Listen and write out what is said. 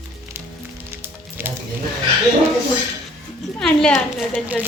आणले आणले त्यांच्या.